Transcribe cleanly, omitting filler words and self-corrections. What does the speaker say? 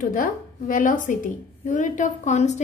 To the velocity. Unit of constant.